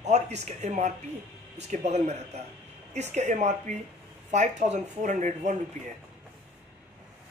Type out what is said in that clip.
और इसका MRP उसके बगल में रहता है। इसका MRP 5401 रुपये है।